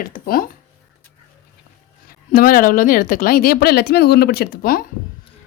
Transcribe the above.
எடுத்துப்போம். இந்த மாதிரி அளவில் வந்து எடுத்துக்கலாம். இதே போல் எல்லாத்தையுமே அந்த உருண்டை பிடிச்சி எடுத்துப்போம்.